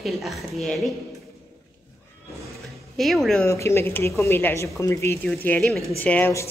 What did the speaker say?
كاين الأخ ديالي. ايوا كما قلت لكم الا عجبكم الفيديو ديالي ما تنساوش.